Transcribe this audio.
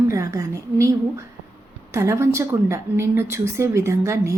రాగానే నీవు తల వంచకుండా నిన్ను చూసే విధంగా.